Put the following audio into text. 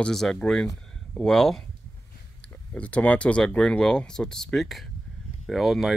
Are growing well. The tomatoes are growing well, so to speak. They're all nice.